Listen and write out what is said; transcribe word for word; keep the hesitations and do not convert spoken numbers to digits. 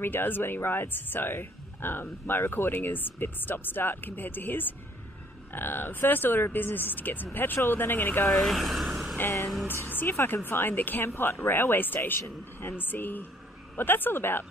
He does when he rides, so um, my recording is a bit stop-start compared to his. Uh, first order of business is to get some petrol, then I'm going to go and see if I can find the Kampot railway station and see what that's all about.